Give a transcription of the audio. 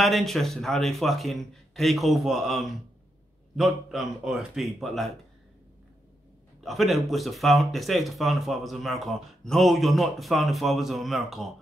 Interesting how they fucking take over, not OFB, but like, I think it was they say it's the founding fathers of America. No, you're not the founding fathers of America.